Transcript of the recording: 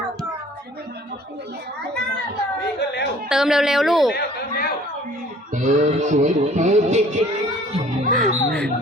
เติมเร็วๆลูก เติมสวยเติมจิก